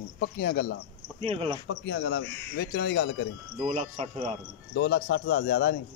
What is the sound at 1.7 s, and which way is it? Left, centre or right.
A man's voice, left.